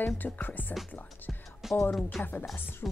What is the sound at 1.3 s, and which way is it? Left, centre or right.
Music, centre.